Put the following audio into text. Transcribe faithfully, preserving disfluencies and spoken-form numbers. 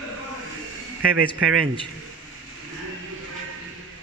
Pay with PayRange.